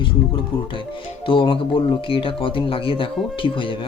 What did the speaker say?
শুরু করে পুরোটাই। তো আমাকে বললো কি এটা কদিন লাগিয়ে দেখো, ঠিক হয়ে যাবে।